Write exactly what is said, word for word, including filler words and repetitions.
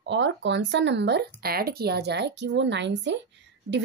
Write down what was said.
और कौन सा नंबर ऐड किया जाए कि वो नाइन से।